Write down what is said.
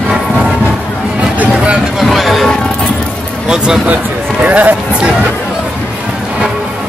Grande Emanuele, con San Francesco. Grazie.